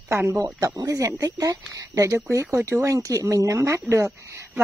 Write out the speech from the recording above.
Toàn bộ tổng cái diện tích đất để cho quý cô chú anh chị mình nắm bắt được.